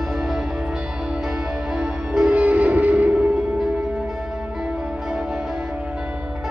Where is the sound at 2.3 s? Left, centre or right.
Right.